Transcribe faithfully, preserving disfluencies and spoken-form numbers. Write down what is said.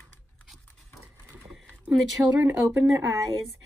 When the children opened their eyes,